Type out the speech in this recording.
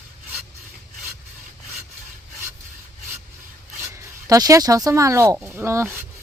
Tao sẽ sáu số mà lộ.